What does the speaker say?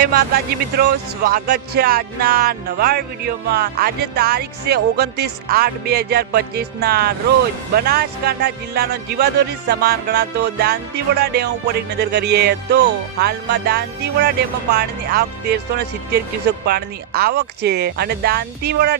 માતાજી મિત્રો, સ્વાગત છે આજના નવા વિડીયોમાં. આજે તારીખ છે 29/8/2025ના રોજ બનાસકાંઠા જિલ્લાનો જીવાદોરી સમાન ગણાતો દાંતીવાડા ડેમ ઉપર એક નજર કરીએ તો હાલમાં દાંતીવાડા ડેમમાં પાણીની આવક 1370 ક્યુસેક પાણીની આવક છે અને દાંતીવાડા.